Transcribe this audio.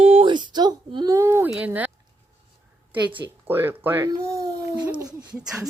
있어? 모 얘는 돼지 꼴꼴.